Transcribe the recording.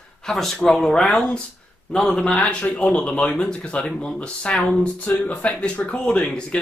Have a scroll around. None of them are actually on at the moment because I didn't want the sound to affect this recording because it gets